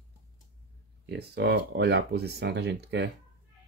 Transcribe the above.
E é só olhar a posição que a gente quer.